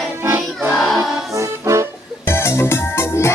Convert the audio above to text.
Клас.